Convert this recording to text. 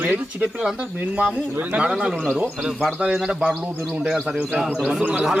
Ladies చిన్న పిల్లలు అంతా మినిమం గార్డెన్లో ఉన్నారు. భర్తలు ఏంటంటే బర్రెలు బిర్లు ఉంటాయి కదా సార్, వ్యవసాయ కుటుంబాలు.